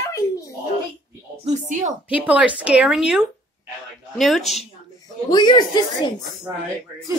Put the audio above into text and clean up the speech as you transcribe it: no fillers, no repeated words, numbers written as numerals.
Hey, Lucille. People are scaring you? Nooch? We're your assistants. Right.